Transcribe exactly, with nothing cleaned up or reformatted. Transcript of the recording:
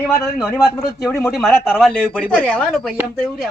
વાત હતી, નાની વાતમાં તો ચેવડી મોટી મારે તરવાર લેવી પડી. તો રહેવાનું ભાઈ, એમ તો એવું.